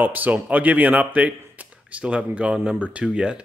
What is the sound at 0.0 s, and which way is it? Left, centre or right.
Speech, right.